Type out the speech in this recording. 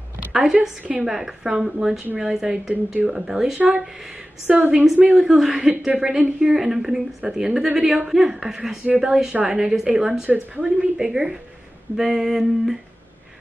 I just came back from lunch and realized that I didn't do a belly shot, so things may look a little bit different in here, and I'm putting this at the end of the video. Yeah, I forgot to do a belly shot and I just ate lunch, so it's probably gonna be bigger than